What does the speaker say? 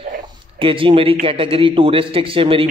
कि जी मेरी category touristic से मेरी।